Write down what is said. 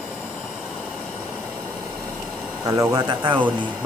Kalau orang tak tahu ni.